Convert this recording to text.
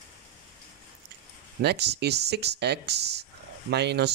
Next is 6x minus